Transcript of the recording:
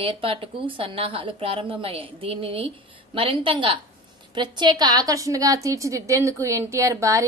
ఏర్పాటుకు సన్నాహాలు ప్రారంభమయ్యాయి. దీనిని మరింతగా ప్రత్యేక ఆకర్షణగా తీర్చిదిద్దేందుకు ఎన్టీఆర్ భారీ